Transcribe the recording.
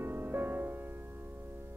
(no speech)